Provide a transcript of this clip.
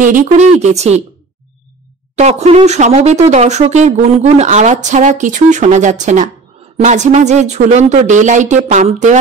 দেরি করেই গেছি। তখনও সমবেত দর্শকের গুনগুন আওয়াজ ছাড়া কিছুই শোনা যাচ্ছে না। মাঝে মাঝে ঝুলন্ত ডে লাইটে পাম্প দেওয়া।